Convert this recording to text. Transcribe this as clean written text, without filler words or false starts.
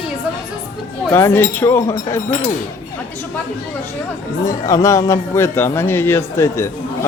Ліза, ну заспокойся. Та нічого, хай беру. А ти що, папі положила? Не, она не ест эти.